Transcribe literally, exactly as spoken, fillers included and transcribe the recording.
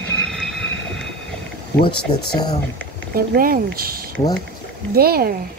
What's that sound? The bench. What? There.